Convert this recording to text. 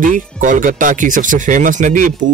कोलकाता की सबसे फेमस नदी।